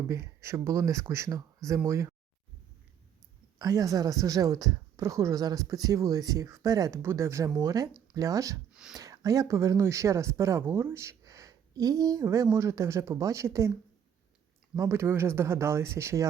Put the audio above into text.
Щоб було не скучно зимою. А я зараз вже от проходжу зараз по цій вулиці, вперед буде вже море, пляж. А я поверну ще раз праворуч, і ви можете вже побачити, мабуть, ви вже здогадалися, що я